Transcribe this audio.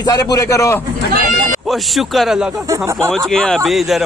सारे पूरे करो। ओ शुक्र अल्लाह का, हम पहुंच गए हैं अभी इधर।